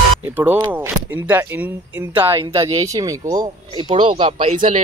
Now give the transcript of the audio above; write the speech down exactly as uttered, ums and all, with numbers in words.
ఇప్పుడు ఇంత ఇంత ఇంత చేసి మీకు ఇప్పుడు ఒక పైసలు.